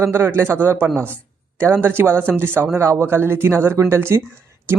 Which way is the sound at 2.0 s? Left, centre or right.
Right.